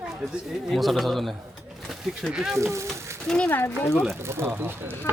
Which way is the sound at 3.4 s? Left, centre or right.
Left.